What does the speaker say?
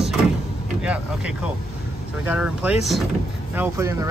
See. Yeah, okay, cool. So we got her in place. Now we'll put in the